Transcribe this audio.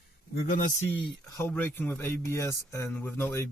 We're gonna see how braking with ABS and with no